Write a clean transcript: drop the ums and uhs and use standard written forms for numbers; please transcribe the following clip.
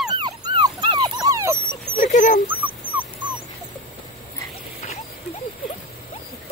Look at him.